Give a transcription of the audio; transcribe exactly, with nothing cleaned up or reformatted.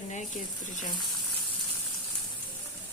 Gezdireceğim.